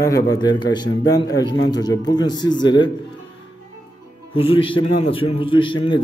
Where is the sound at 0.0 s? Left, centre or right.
Centre.